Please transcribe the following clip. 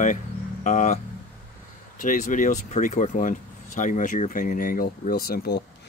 Today's video is a pretty quick one. It's how you measure your pinion angle. Real simple.